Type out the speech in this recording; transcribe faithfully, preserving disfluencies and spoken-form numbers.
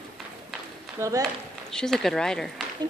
A little bit. She's a good rider. Thank